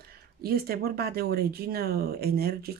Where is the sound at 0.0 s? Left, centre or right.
Right.